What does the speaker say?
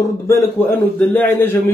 رد بالك وانه الدلاع ينجم.